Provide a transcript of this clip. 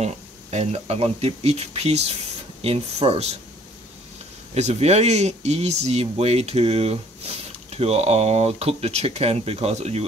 And I'm gonna dip each piece in first. It's a very easy way to cook the chicken because you